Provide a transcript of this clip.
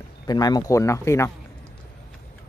เป็นไม้มงคลเนาะพี่เนาะ